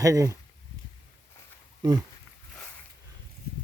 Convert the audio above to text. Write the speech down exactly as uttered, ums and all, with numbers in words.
ให้ดิ นี่